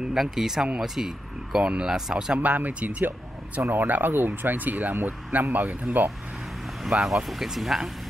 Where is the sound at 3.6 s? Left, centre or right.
Right.